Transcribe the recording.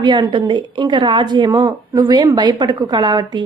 అంటుంది. ఇంకా రాజు ఏమో, నువ్వేం భయపడకు కళావతి.